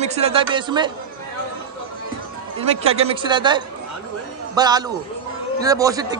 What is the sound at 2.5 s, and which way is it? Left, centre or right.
A man's voice, centre.